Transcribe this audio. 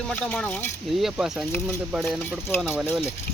ಮಾಡ್ತಾವ ಮಾಡವ. ಅಯ್ಯಪ್ಪ, ಸಂಜೆ ಮುಂದೆ ಬಾಡ ಏನು ಬಿಡ್ಪೋ ನಾವು ಒಲೆ ಒಲೆ.